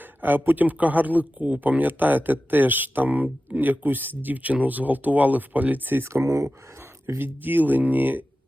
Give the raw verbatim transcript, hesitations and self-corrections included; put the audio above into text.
А потім в Кагарлику, пам'ятаєте, теж там якусь дівчину зґвалтували в поліцейському відділенні.